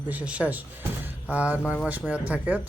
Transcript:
শেষ, আর 9 মাস মেয়াদ থাকে।